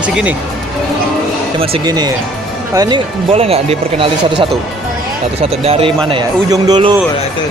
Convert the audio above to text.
Segini? Cuma segini. Ini boleh nggak diperkenalin satu-satu? Satu-satu dari mana ya? Ujung dulu. Nah, itu.